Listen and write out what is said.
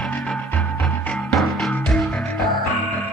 (no speech)